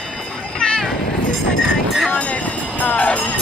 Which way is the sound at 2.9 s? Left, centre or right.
Left.